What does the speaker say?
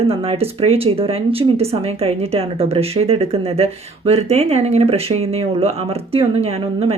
നന്നായിട്ട് സ്പ്രേ ചെയ്ത് ഒരു 5 മിനിറ്റ് സമയം കഴിഞ്ഞിട്ടാണ് കേട്ടോ ബ്രഷ് ചെയ്തെടുക്കുന്നത്. വെറുതെ ഞാനിങ്ങനെ ബ്രഷ് ചെയ്യുന്നേ ഉള്ളൂ, അമർത്തിയൊന്നും ഞാനൊന്നും.